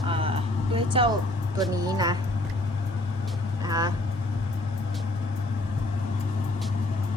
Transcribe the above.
ด้วยเจ้าตัวนี้นะ นะคะ